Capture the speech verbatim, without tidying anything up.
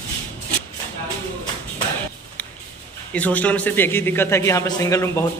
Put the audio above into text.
इस हॉस्टल में सिर्फ एक ही दिक्कत है कि यहाँ पे सिंगल रूम बहुत।